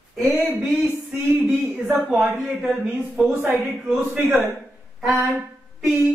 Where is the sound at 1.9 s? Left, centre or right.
Centre.